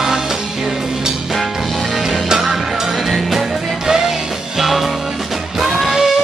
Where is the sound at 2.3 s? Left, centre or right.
Centre.